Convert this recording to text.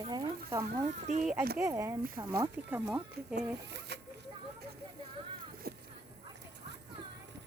Kamote again. Kamote, kamote.